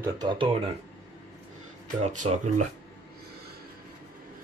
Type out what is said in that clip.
Otetaan toinen. Täältä saa kyllä.